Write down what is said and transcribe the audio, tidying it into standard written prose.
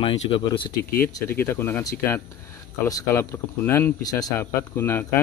Namanya juga baru sedikit, jadi kita gunakan sikat. Kalau skala perkebunan bisa sahabat gunakan.